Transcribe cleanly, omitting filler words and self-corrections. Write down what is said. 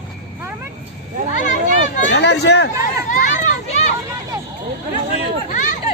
चल अर्जुन।